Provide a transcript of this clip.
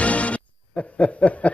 (no speech)